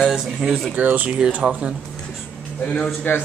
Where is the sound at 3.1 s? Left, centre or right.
Left.